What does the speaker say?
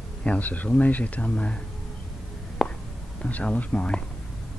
Ja, als de zon mee zit, dan is alles mooi.